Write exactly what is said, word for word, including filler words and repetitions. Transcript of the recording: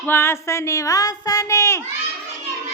ವಾಸನೆ ವಾಸನೆ.